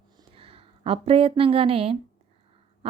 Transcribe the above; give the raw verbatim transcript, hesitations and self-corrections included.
అప్రయత్నంగానే.